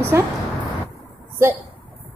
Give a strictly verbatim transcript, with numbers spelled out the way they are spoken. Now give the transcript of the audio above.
Set. Set.